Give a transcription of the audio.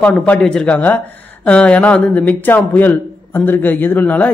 நிப்பாட்டி வச்சிருக்காங்க. ஏன்னா வந்து இந்த மிக்ஜாம் புயல் வந்திருக்க எதிர்னால.